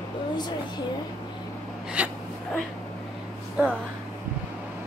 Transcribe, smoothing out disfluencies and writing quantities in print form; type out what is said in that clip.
Lily's right here. Ugh.